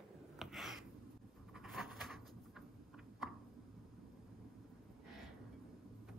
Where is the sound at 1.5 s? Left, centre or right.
Centre.